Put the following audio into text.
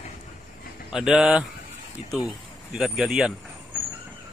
Ada itu dekat galian.